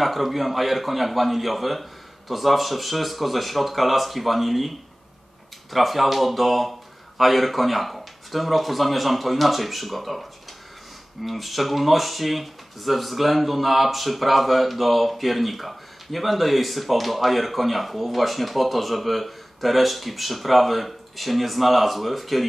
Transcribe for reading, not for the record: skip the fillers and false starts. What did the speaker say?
Jak robiłem ajerkoniak waniliowy, to zawsze wszystko ze środka laski wanilii trafiało do ajerkoniaku. W tym roku zamierzam to inaczej przygotować. W szczególności ze względu na przyprawę do piernika. Nie będę jej sypał do ajerkoniaku, właśnie po to, żeby te resztki przyprawy się nie znalazły w kieliszku.